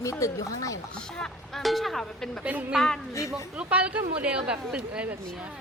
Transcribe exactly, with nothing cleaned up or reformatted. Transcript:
มีตึกอยู่ข้างในเหรอ ใช่อ่าไม่ใช่ค่ะมันเป็นแบบ เป็น รูปปั้น มีรูปปั้นแล้วก็โมเดลแบบตึกอะไรแบบนี้ค่ะ